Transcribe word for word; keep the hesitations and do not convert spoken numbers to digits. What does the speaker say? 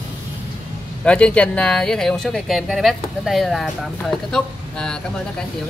Rồi chương trình à, giới thiệu một số cây kèm Canivet đến đây là tạm thời kết thúc. À, cảm ơn tất cả anh chị.